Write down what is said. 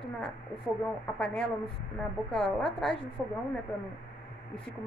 o fogão, a panela na boca lá atrás do fogão, né, pra não, e fico.